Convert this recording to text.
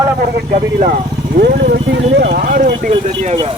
பாலமுருகன் கவினிலா. 7 வண்டிகளிலே 6 வண்டிகள் தனியாக.